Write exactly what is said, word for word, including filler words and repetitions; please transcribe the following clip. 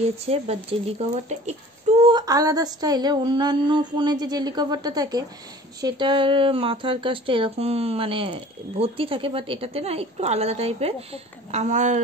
দিয়েছে, but jelly কভারটা একটু আলাদা স্টাইলে। অন্যান্য ফোনে যে জেলি কভারটা থাকে সেটার মাথার কাজটা এরকম মানে ভর্তি থাকে, বাট এটাতে না একটু আলাদা টাইপের। আমার।